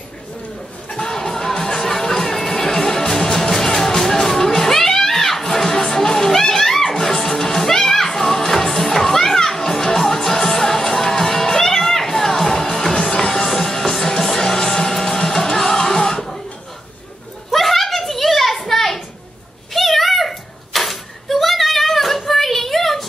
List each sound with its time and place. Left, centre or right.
0.8 s music: centre
12.4 s music: left
17.5 s a sound: centre